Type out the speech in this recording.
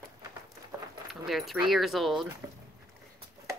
They're 3 years old.